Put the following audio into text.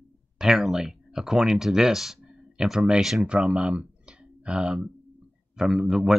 Apparently, according to this information from